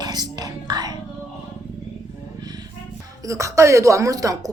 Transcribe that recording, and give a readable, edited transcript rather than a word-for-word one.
ASMR. 이거 가까이 대도 아무렇지도 않고.